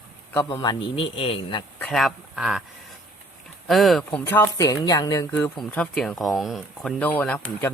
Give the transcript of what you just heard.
ก็ประมาณนี้นี่เองนะครับ ผมชอบเสียงอย่างหนึ่งคือผมชอบเสียงของคอนโดนะ ผมจะ